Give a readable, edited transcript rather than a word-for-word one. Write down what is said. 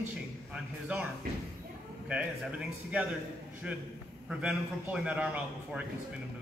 Pinching on his arm, okay, as everything's together, should prevent him from pulling that arm out before I can spin him to